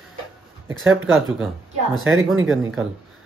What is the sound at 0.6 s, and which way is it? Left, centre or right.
Speech, centre.